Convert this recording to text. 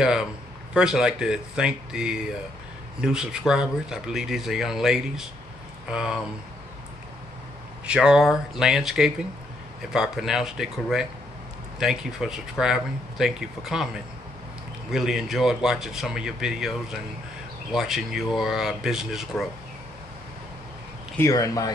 First I'd like to thank the new subscribers. I believe these are young ladies. Jar Landscaping, if I pronounced it correct. Thank you for subscribing. Thank you for commenting. Really enjoyed watching some of your videos and watching your business grow. Here in my